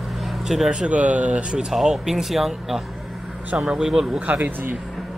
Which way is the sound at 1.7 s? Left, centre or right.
Centre.